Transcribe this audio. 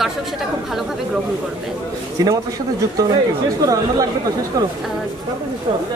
দর্শক সেটা খুব ভালোভাবে গ্রহণ করবে। সিনেমাটার সাথে যুক্ত হলেন কিভাবে?